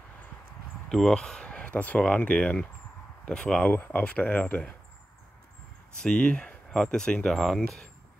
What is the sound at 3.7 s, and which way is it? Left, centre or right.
Speech, left.